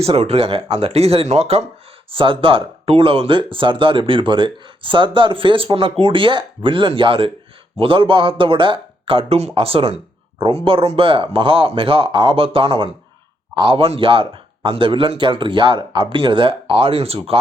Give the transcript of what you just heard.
டீசரை விட்டுருக்காங்க. அந்த டீசரின் நோக்கம் சர்தார் 2ல் வந்து சர்தார் எப்படி இருப்பார், சர்தார் ஃபேஸ் பண்ணக்கூடிய வில்லன் யார், முதல் பாகத்தை விட கடும் அசுரன், ரொம்ப ரொம்ப மகா மெகா ஆபத்தானவன், அவன் யார், அந்த வில்லன் கேரக்டர் யார் அப்படிங்கிறத ஆடியன்ஸுக்கு.